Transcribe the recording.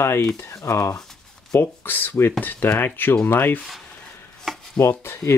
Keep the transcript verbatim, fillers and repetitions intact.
A box with the actual knife. What